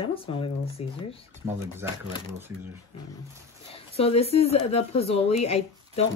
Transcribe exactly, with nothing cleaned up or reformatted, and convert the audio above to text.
That must smell like Little Caesars. It smells exactly like Little Caesars. Mm. So this is the pozole. I don't